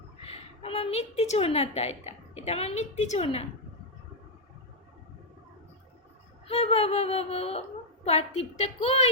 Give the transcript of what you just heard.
আমার মিথ্যে ছোনাটা, এটা এটা আমার মিথ্যে ছোনা। হ্যাঁ বাবা বাবা বাবা, পার্থিবটা কই?